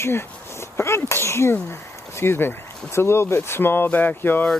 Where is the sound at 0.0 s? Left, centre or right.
Left.